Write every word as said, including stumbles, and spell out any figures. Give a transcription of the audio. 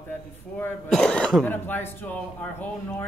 That before, but that applies to all, our whole North.